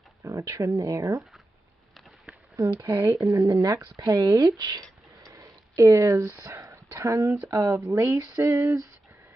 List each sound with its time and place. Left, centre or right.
0.2 s speech: right
2.5 s speech: right
2.9 s speech: right
3.2 s a sound: right
5.3 s speech: right
7.9 s a sound: right